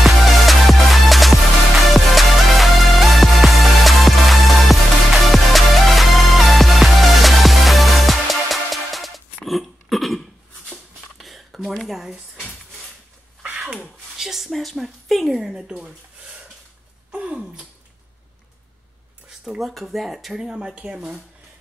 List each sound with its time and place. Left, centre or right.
0.0 s music: centre
11.1 s a sound: centre
14.1 s speech: centre
15.6 s a sound: centre
19.4 s speech: centre
20.4 s speech: right